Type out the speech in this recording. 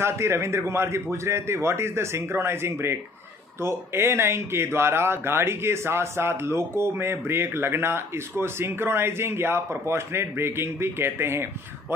साथी रविंद्र कुमार जी पूछ रहे थे what is the synchronising brake. तो A9 के द्वारा गाड़ी के साथ साथ लोको में ब्रेक लगना, इसको सिंक्रोनाइजिंग या प्रोपोर्शनेट ब्रेकिंग भी कहते हैं। और